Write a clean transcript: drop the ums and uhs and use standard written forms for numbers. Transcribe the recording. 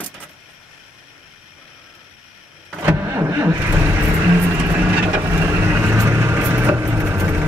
(no speech)